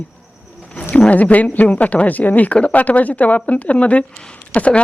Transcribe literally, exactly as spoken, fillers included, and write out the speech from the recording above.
माझी बहीण लिहून पाठवायची आणि इकडं पाठवायची तेव्हा पण त्यामध्ये असं.